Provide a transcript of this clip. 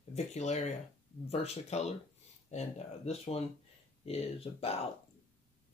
Avicularia versicolor, and this one is about